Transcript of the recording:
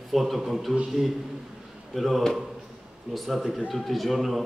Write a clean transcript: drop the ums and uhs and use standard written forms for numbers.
Foto con tutti, però lo sapete che tutti i giorni.